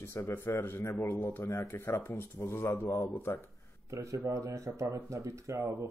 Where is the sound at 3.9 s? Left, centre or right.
Right.